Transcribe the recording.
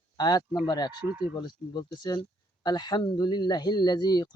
আয়াত নাম্বার 1 শুরুতেই বলতেছেন আলহামদুলিল্লাহিল্লাযী।